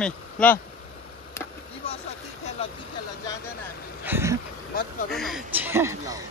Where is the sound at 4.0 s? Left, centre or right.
Centre.